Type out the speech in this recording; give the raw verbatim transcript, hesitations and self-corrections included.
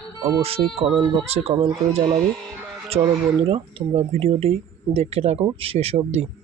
অবশ্যই কমেন্ট বক্সে কমেন্ট করে জানাবে। চলো বন্ধুরা, তোমরা ভিডিওটি দেখতে থাকো শেষ অবধি।